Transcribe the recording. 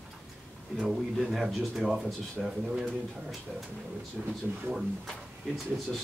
You know, we didn't have just the offensive staff in there, we had the entire staff in there. It's important. It's a